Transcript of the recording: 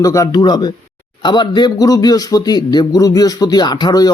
অন্ধকার দূর হবে। আবার দেবগুরু বৃহস্পতি 18ই